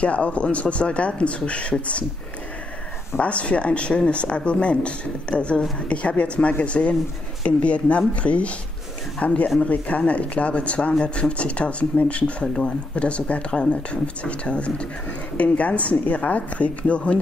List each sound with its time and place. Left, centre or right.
0.0 s speech: left
3.2 s speech: left
15.3 s speech: left